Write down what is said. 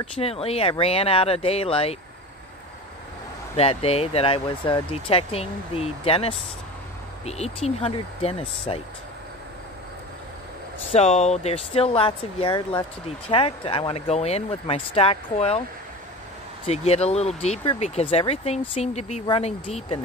Unfortunately, I ran out of daylight that day that I was detecting the 1800 Dennis site. So there's still lots of yard left to detect. I want to go in with my stock coil to get a little deeper because everything seemed to be running deep in